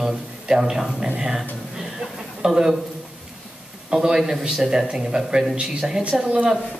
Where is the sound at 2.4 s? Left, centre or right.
Centre.